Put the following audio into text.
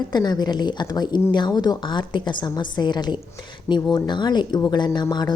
ಬಡತನವಿರಲಿ ಅಥವಾ ಇನ್ಯಾವುದೋ ಆರ್ಥಿಕ ಸಮಸ್ಯೆ ಇರಲಿ, ನೀವು ನಾಳೆ ಇವುಗಳನ್ನು ಮಾಡೋ.